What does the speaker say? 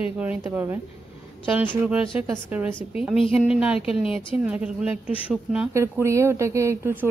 তৈরি করে নিতে পারবেন। চলুন শুরু করা যাক আজকের রেসিপি। আমি এখানে নারকেল নিয়েছি, নারকেলগুলো একটু শুকনা কুড়িয়ে ওটাকে একটু।